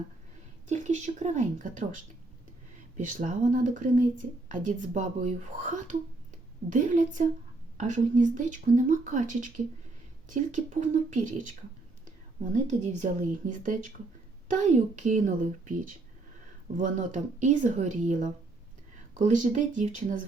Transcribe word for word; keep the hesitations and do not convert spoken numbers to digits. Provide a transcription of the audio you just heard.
Тільки що кривенька трошки. Пішла вона до криниці, а дід з бабою в хату, дивляться, аж у гніздечку нема качечки, тільки повно пір'ячка. Вони тоді взяли гніздечко та й укинули в піч. Воно там і згоріло. Коли ж іде дівчина з